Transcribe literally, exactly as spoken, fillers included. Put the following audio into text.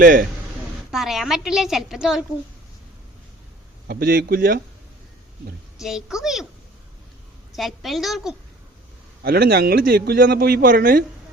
അല്ലേ? പറയാൻ പറ്റില്ല, ചെലപ്പോ തോൽക്കും. അപ്പൊ ജയിക്കില്ല? ജയിക്കുകയും ചെലപ്പം തോൽക്കും. അല്ലടാ, ഞങ്ങള് ജയിക്കില്ല എന്നപ്പോ ഈ പറയണേ.